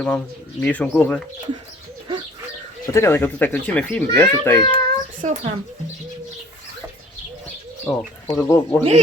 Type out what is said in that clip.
Mam mniejszą głowę. Poczekaj, tylko tutaj kręcimy film, wiesz, tutaj. Słucham. O, może Nie.